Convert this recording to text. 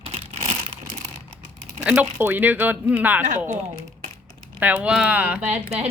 ไอ้นกตุ๋ยนี่ก็หน้ากอง แต่ว่า Bad bad.